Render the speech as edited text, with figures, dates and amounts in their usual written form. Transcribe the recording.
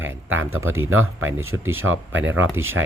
ผนตามแต่พอดีเนาะไปในชุดที่ชอบไปในรอบที่ใช่